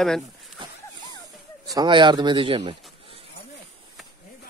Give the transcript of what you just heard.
Hemen sana yardım edeceğim ben.